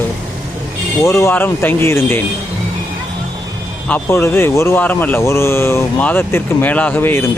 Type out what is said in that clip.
ஒரு வாரம் தங்கியிருந்தேன். அப்பொழுது ஒரு வாரம் அல்ல, ஒரு மாதத்திற்கு மேலாகவே இருந்தேன்.